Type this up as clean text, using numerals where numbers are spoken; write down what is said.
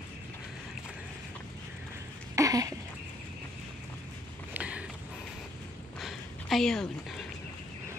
Ayun.